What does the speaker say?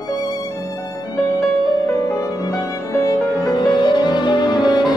(no speech)